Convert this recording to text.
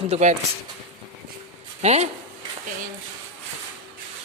Untuk X. Eh?